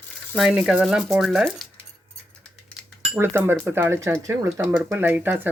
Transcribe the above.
நான் இன்றைக்கி அதெல்லாம் போடல. உளுத்தம்பருப்பு தாளிச்சாச்சு. உளுத்தம்பருப்பு லைட்டாக.